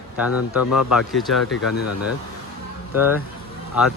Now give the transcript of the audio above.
त्यानंतर मग बाकीच्या ठिकाणी जाणार आहेत. तर आज.